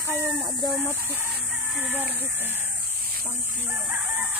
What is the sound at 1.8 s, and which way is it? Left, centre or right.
Speech, right.